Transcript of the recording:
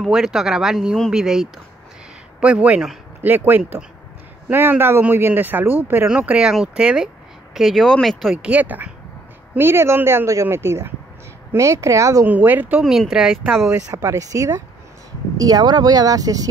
Vuelto a grabar ni un videíto. Pues bueno, le cuento. No he andado muy bien de salud, pero no crean ustedes que yo me estoy quieta. Mire dónde ando yo metida. Me he creado un huerto mientras he estado desaparecida y ahora voy a dar sesión.